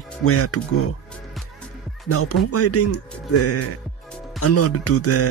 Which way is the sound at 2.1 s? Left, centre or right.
Left.